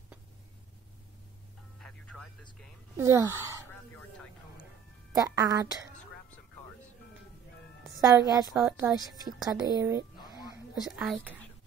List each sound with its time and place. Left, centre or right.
1.8 s telephone: centre
3.0 s speech: centre
5.1 s speech: centre
8.0 s speech: centre
8.5 s a woman's voice: centre
9.4 s speech: centre
10.3 s a sound: centre
10.8 s a woman's voice: centre